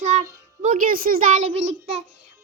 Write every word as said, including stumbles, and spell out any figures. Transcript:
Bugün sizlerle birlikte.